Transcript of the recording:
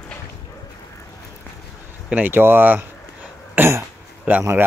Cái này cho làm hàng rào.